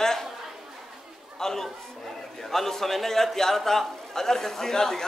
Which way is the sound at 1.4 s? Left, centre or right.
Centre.